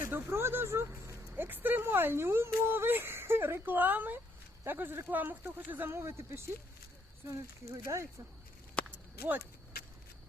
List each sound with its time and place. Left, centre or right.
0.0 s speech: right
1.3 s speech: right
7.3 s speech: right
8.8 s a sound: centre